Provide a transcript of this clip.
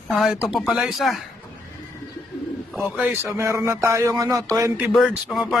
Ito pa pala isa. Okay, so meron na tayong 20 birds mga.